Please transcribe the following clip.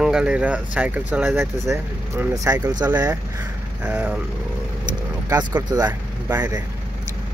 বাঙালিরা সাইকেল চালায় যাইতেছে, সাইকেল চালায় কাজ করতে যায় বাইরে।